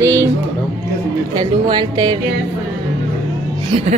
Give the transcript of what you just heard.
Salud, Walter.